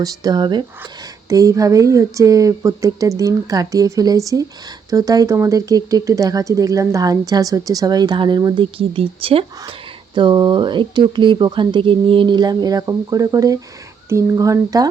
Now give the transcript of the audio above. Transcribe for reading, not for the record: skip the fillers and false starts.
বসতে হবে। তো এইভাবেই হচ্ছে প্রত্যেকটা দিন কাটিয়ে ফেলেছি। তো তাই তোমাদেরকে একটু একটু দেখাচ্ছি। দেখলাম ধান চাষ হচ্ছে, সবাই ধানের মধ্যে কি দিচ্ছে, তো একটু ক্লিপ ওখান থেকে নিয়ে নিলাম। এরকম করে করে 3 ঘন্টা।